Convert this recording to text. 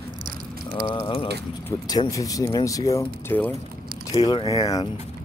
I don't know, 10, 15 minutes ago, Taylor Ann.